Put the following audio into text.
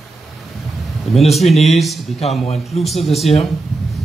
The ministry needs to become more inclusive this year.